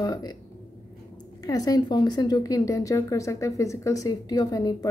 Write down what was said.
ऐसा इन्फॉर्मेशन जो कि इंडेंजर कर सकता है physical safety of any.